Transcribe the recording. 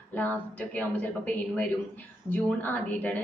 Last ഒക്കെ ആകുമ്പോൾ ചിലപ്പോൾ പെയിൻ വരും. ജൂൺ ആദ്യമായിട്ടാണ്.